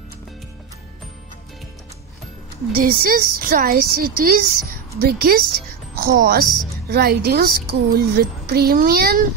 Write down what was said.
This is Tricity's biggest horse riding school with premium